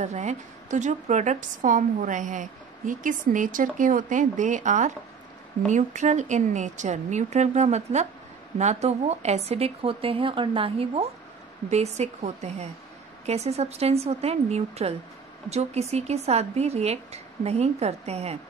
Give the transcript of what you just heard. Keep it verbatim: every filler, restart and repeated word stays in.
कर रहे हैं तो जो प्रोडक्ट्स फॉर्म हो रहे हैं ये किस नेचर के होते हैं? They are neutral in nature. Neutral का मतलब ना तो वो एसिडिक होते हैं और ना ही वो बेसिक होते हैं। कैसे सब्सटेंस होते हैं? न्यूट्रल, जो किसी के साथ भी रिएक्ट नहीं करते हैं।